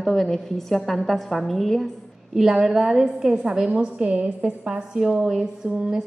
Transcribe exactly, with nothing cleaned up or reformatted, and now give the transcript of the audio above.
Beneficio a tantas familias. Y la verdad es que sabemos que este espacio es un